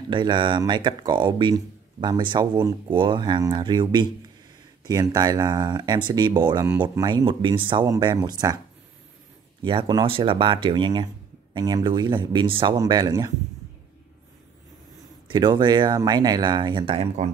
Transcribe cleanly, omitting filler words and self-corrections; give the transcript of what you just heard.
Đây là máy cắt cỏ pin 36V của hàng Ryobi. Thì hiện tại là em sẽ đi bộ là một máy một pin 6 A một sạc. Giá của nó sẽ là 3 triệu nha anh em. Anh em lưu ý là pin 6 A lượng nhé. Thì đối với máy này là hiện tại em còn.